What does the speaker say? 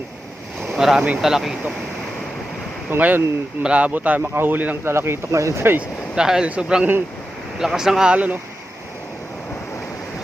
Maraming talakitok. So ngayon, malabo tayo makahuli ng talakitok ngayon guys. Dahil sobrang lakas ng alon, no.